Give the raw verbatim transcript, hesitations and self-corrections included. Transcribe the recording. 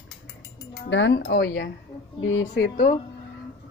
Dan oh ya, di situ.